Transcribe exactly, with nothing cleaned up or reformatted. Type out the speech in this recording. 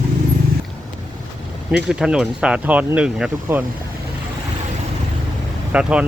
นี่คือถนนสาทรหนึ่งนะทุกคน สาทร